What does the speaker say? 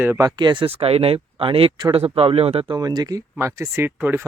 बाकी असंच काही नाही. आणि एक छोटासा प्रॉब्लेम होता, तो म्हणजे की मागची सीट थोडीफार.